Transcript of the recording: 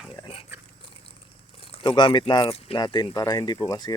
Ayan. Ito gamit na natin para hindi po masira.